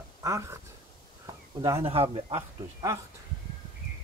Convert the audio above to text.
8. Und dann haben wir 8 durch 8.